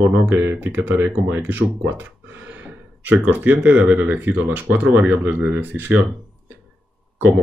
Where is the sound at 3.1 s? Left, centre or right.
Right.